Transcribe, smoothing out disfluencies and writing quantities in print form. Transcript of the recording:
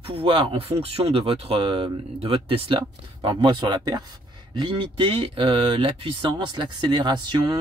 Pouvoir, en fonction de votre Tesla, par exemple moi sur la perf, limiter la puissance, l'accélération.